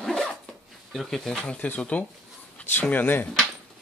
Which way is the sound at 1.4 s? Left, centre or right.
Left.